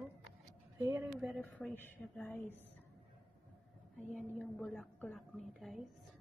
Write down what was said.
Very, very fresh siya, guys. Ayan yung bulaklak niya, guys.